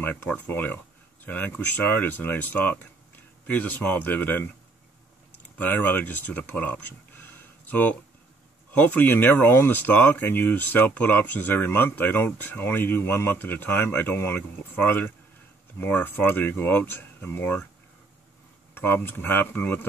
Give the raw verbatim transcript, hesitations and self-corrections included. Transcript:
My portfolio. So Couche-Tard is a nice stock, pays a small dividend, but I'd rather just do the put option. So hopefully you never own the stock and you sell put options every month. I don't I only do one month at a time. I don't want to go farther. The more farther you go out, the more problems can happen with